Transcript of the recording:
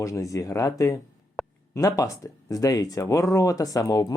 Можна зіграти. Напасти. Здається, ворота, самообмеження.